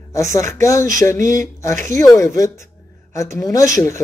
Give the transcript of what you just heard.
השחקן שאני הכי אוהבת, התמונה שלך.